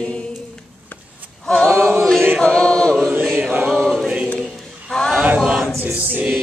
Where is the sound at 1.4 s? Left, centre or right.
Centre.